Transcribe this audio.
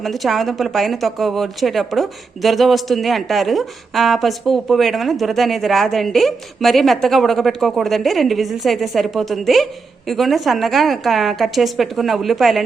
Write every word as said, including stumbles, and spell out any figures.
కొంతమంది చామదుంపలు పైన తొక్క వచ్చేటప్పుడు దురద వస్తుంది అంటారు. ఆ పసుపు ఉప్పు వేయడం వల్ల దురద అనేది రాదండి. మరి మెత్తగా ఉడకబెట్టుకోకూడదండి, రెండు విజిల్స్ అయితే సరిపోతుంది. ఇదిగోండి, సన్నగా కట్ చేసి పెట్టుకున్న ఉల్లిపాయలు.